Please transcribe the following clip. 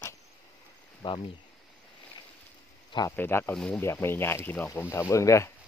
บ่าวมีพาไปดักเอาหนูแบบง่ายๆ พี่น้องผม ถ้าเบิ่งเด้อ